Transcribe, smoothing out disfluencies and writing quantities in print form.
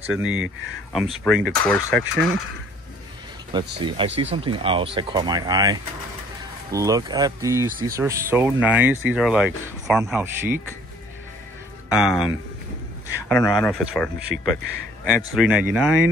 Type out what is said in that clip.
In the spring decor section. Let's see. I see something else that caught my eye. Look at these. These are so nice. These are like farmhouse chic. I don't know if it's farmhouse chic, but it's $3.99.